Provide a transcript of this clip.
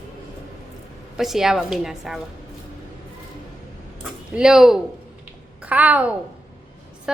પછી આવા બીના આવા. લો, ખાઓ.